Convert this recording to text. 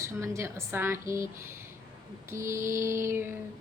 म्हणजे असा आहे की.